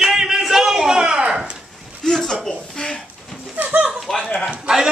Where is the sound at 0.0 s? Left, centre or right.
Centre.